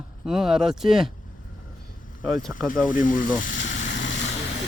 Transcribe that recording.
응, 알았지? 아, 착하다 우리 물로.